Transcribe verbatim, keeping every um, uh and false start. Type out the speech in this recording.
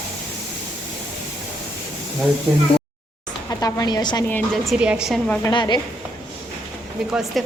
आता आपण यश आणि एंजलची रिॲक्शन बघणार आहे, because ते.